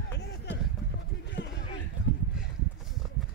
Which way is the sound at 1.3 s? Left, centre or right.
Left.